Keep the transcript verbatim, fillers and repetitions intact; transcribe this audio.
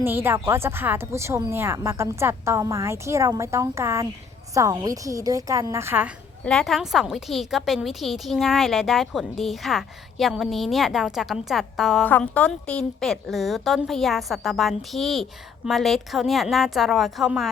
นี้ดาวก็จะพาท่านผู้ชมเนี่ยมากำจัดตอไม้ที่เราไม่ต้องการ สอง วิธีด้วยกันนะคะ และทั้ง สอง วิธีก็เป็นวิธีที่ง่ายและได้ผลดีค่ะ อย่างวันนี้เนี่ยดาวจะกำจัดตอของต้นตีนเป็ดหรือต้นพญาสัตบรรณที่เมล็ดเขาเนี่ยน่าจะลอยเข้ามา